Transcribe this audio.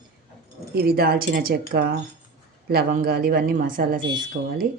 ఇవి దాల్చిన చెక్క, లవంగాలు, ఇవన్నీ మసాలాస్ వేసుకోవాలి.